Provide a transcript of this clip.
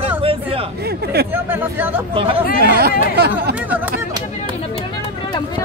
Secuencia. Velocidad 2.2. Rápido, rápido.